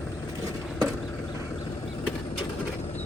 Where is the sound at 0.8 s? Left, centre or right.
Centre.